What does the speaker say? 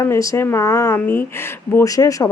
এসে মা আমি বসে সবাই।